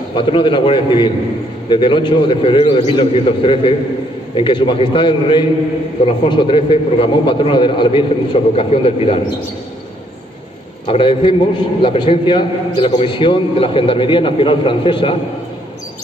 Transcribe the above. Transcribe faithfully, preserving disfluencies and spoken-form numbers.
Patrona de la Guardia Civil, desde el ocho de febrero de mil novecientos trece, en que Su Majestad el Rey Don Alfonso trece proclamó patrona de la Virgen su advocación del Pilar. Agradecemos la presencia de la Comisión de la Gendarmería Nacional Francesa.